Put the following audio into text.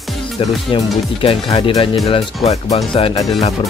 Seterusnya membuktikan kehadirannya dalam skuad kebangsaan adalah.